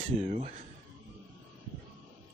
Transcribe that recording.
2.